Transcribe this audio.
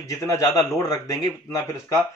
जितना ज्यादा लोड रख देंगे उतना फिर इसका